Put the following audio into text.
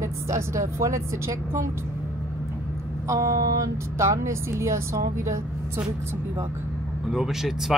Also der vorletzte Checkpunkt. Und dann ist die Liaison wieder zurück zum Biwak. Und oben steht 2.